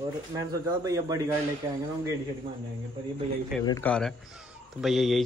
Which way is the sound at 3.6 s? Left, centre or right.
Centre.